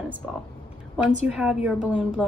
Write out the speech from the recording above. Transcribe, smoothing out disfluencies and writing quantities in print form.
Tennis ball. Once you have your balloon blown